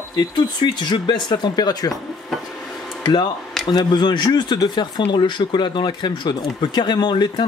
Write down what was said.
Et tout de suite, je baisse la température. Là, on a besoin juste de faire fondre le chocolat dans la crème chaude. On peut carrément l'éteindre.